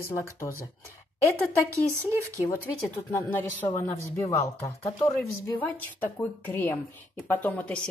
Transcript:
Лактозы. Это такие сливки, вот видите, тут нарисована взбивалка, которые взбивать в такой крем. И потом вот если